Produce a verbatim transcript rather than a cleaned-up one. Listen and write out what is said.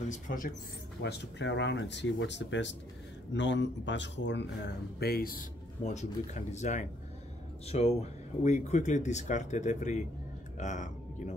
This project was to play around and see what's the best non-bass horn um, bass module we can design. So we quickly discarded every uh, you know.